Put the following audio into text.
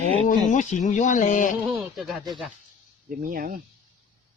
โอ้ย งูสิงอยู่หั่นแหละ เจอกัน เจอกัน จะมีหยัง